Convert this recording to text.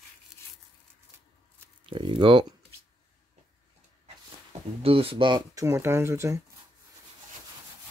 There you go. Do this about two more times, I would say.